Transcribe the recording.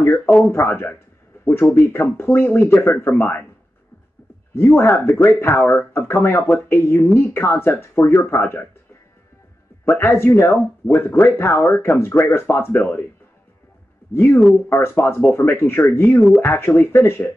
Your own project, which will be completely different from mine. You have the great power of coming up with a unique concept for your project. But as you know, with great power comes great responsibility. You are responsible for making sure you actually finish it.